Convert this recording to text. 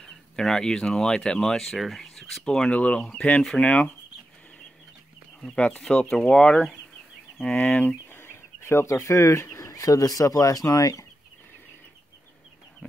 They're not using the light that much. They're exploring the little pen for now. We're about to fill up their water and fill up their food. Filled this up last night.